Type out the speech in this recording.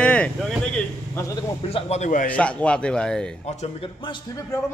Ya ngene iki, maksudnya mobil sak kuwate wae. Sak kuwate wae. Aja mikir, "Mas, DP berapa?"